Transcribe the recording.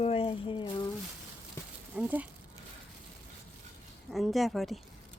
좋아해요. 앉아. 앉아, 버리.